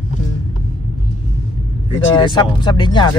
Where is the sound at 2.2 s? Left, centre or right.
Centre.